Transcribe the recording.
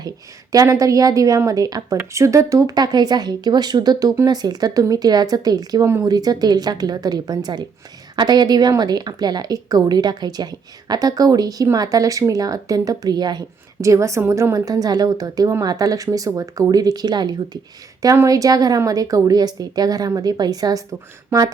त्यानंतर या दिव्यामध्ये आपण शुद्ध तूप टाकायचं आहे किंवा शुद्ध तूप नसेल तर तुम्ही तिळाचं तेल किंवा मोहरीचं तेल टाकलं तरी पण चालेल. आता या दिव्यामध्ये आपल्याला एक कवडी टाकायची आहे. आता कवडी ही माता लक्ष्मीला अत्यंत प्रिय आहे. जेव्हा समुद्र मंथन झालं होतं तेव्हा माता लक्ष्मीसोबत कवडी देखील आली होती. त्यामुळे ज्या घरामध्ये कवडी असते त्या घरामध्ये पैसा असतो. माता.